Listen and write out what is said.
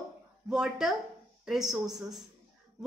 Water resources.